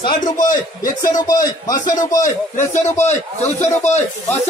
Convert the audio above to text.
60 रुपये, 61 रुपये, 62 रुपये, 63 रुपये, 64 रुपये, 62.